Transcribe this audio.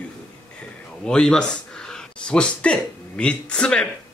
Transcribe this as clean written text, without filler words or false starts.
いうふうに思います。そして3つ目。